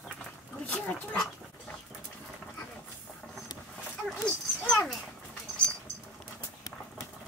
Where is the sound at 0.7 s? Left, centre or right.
Centre.